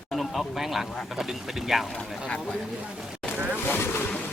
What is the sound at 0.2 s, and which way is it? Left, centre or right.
Speech, centre.